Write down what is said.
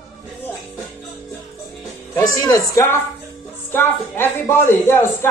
Can you see the scarf? Scarf, everybody, there's scarf.